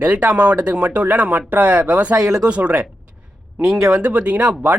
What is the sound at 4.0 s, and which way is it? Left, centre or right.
Speech, right.